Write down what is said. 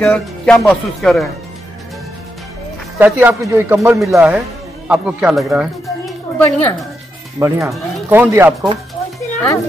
क्या महसूस कर रहे हैं चाची? आपको जो ये कंबल मिल रहा है, आपको क्या लग रहा है? बढ़िया। बढ़िया। कौन दिया आपको? हाँ?